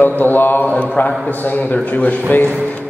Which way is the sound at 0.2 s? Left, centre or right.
Left.